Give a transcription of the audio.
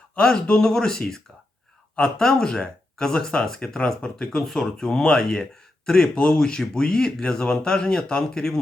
Аж до Новоросійська. А там вже казахстанський транспортний консорціум має три плавучі буї для завантаження танкерів.